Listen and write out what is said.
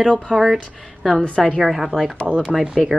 Middle part. Now on the side here, I have like all of my bigger